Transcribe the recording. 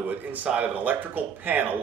Inside of an electrical panel.